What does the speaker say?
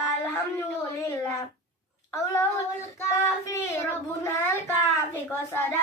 Alhamdulillah. Allahul kafi Rabbunal kafi qasada.